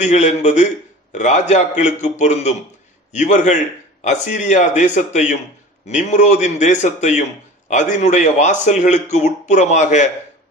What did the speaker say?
என்பது ராஜாக்களுக்கு பொருந்தும். இவர்கள் அசீரியா தேசத்தையும் நிம்ரோதின் தேசத்தையும் அதனுடைய வாசல்களுக்கு உட்புறமாக.